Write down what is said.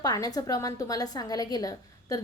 पाण्याचं प्रमाण तुम्हाला सांगायला गेलं तर.